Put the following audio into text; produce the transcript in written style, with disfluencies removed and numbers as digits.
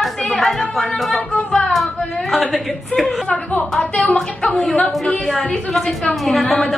Kasi alam mo naman kung bakit. Ah, nagets ko. Sabi ko, ate, umakyat ka muna, please. Please, umakyat ka muna. Tinatamad.